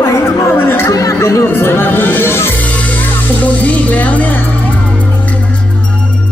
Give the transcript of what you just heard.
ไหวมากเลยเนี่ย เดือนนี้ผมสวยมากพี่ ผมโดนทิ้งอีกแล้วเนี่ย